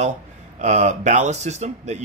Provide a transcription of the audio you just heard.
ballast system that